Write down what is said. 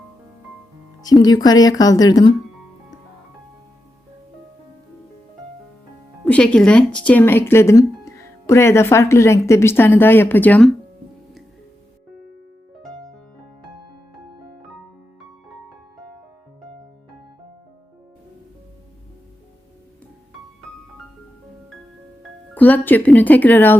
Şimdi yukarıya kaldırdım. Bu şekilde çiçeğimi ekledim. Buraya da farklı renkte bir tane daha yapacağım. Kulak çöpünü tekrar aldım.